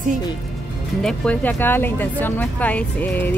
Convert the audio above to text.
Sí. Después de acá la intención nuestra es